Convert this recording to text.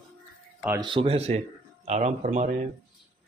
आज सुबह से आराम फरमा रहे हैं।